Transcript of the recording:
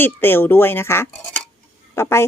ติดเร็วด้วยนะคะ ต่อไป